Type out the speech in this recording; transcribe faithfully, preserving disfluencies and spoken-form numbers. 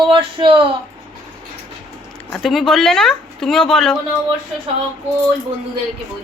নববর্ষ। আর তুমি বললে না, তুমিও বলো। নববর্ষ সকল বন্ধুদেরকে বলছি।